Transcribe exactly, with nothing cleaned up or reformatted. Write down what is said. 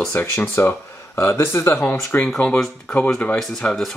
Section. So uh, this is the home screen. Kobo's, Kobo's devices have this.